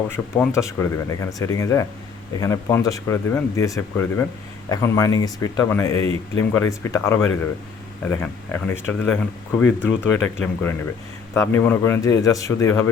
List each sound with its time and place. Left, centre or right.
0.3 s speech: centre